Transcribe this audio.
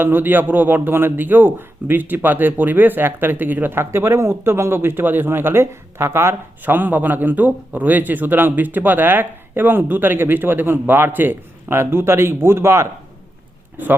নদিয়া, পূর্ব বর্ধমানের দিকেও বৃষ্টিপাতের পরিবেশ 1 তারিখ থেকে কিছুটা থাকতে পারে এবং উত্তরবঙ্গ বৃষ্টিপাত এই সময়কালে থাকার সম্ভাবনা কিন্তু রয়েছে। সুতরাং বৃষ্টিপাত 1 এবং 2 তারিখে বৃষ্টিপাত দেখুন বাড়ছে। 2 তারিখ বুধবার।